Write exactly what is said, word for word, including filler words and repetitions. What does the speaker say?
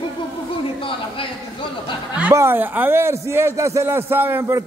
Vaya, a ver si esta se la saben porque...